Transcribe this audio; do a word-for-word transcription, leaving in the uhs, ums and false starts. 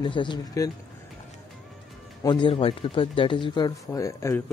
Necessary detail on their white paper that is required for every.